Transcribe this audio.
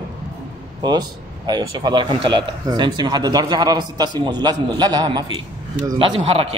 Push. أيوه، شوف هذا رقم 3. Same same، هذا درجة حرارة 6 موجود، لازم، لا لا، ما في. لازم. لازم حرك.